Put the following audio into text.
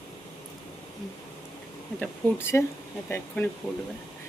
এটা ফুটছে, এটা এক্ষুনি ফুটবে।